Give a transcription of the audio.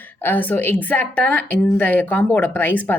So எக்ஸாக்டான இந்த காம்போவோட price.